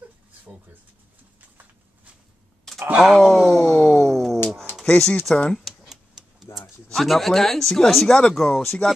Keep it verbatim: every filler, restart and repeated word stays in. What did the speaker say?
It's focused. Oh, Casey's turn. Nah, she's, she's not playing. She got, she gotta go. She got.